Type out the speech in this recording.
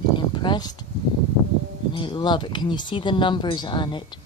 Impressed. And I love it. Can you see the numbers on it?